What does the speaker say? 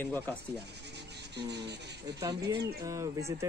Lengua castellana. También visité.